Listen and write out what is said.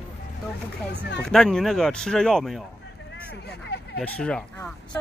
都不开心。那你那个吃这药没有？吃着呢。也吃着。啊。